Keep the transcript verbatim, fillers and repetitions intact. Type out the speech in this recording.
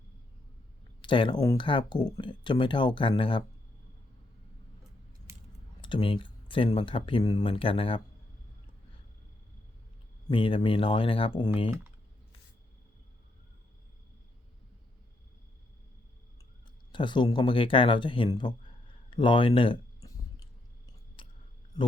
แต่ละองค์คาบกุจะไม่เท่ากันนะครับ จะมีเส้นบังคับพิมพ์เหมือนกันนะครับ มีแต่มีน้อยนะครับ องค์นี้ ถ้าซูมเข้ามาใกล้ๆเราจะเห็นพวกรอยเนอะ